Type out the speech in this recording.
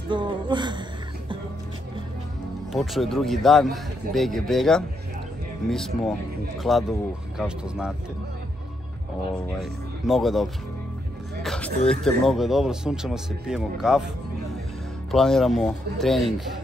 Počeo je drugi dan BG Bega. Mi smo u Kladovu, kao što znate. Ovaj, mnogo je dobro. Kao što vidite, mnogo je dobro. Sunčamo se, pijemo kafu. Planiramo trening.